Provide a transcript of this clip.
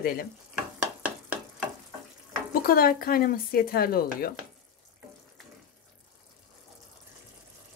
Edelim. Bu kadar kaynaması yeterli oluyor.